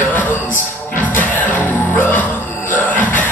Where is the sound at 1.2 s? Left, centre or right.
Left.